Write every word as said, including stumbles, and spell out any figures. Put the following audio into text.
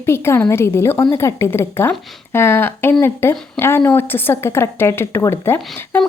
ഇപ്പോൾ ഈ കാണുന്ന രീതിയിൽ ഒന്ന് കട്ട് ചെയ്തെടുക്കാം. എന്നിട്ട് ആ നോച്ചസൊക്കെ കറക്റ്റായിട്ട് ഇട്ട് കൊടുത്ത് നമുക്ക്.